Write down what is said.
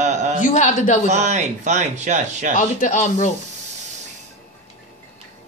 You have the double jump. Fine, fine, shush, shush. I'll get the rope.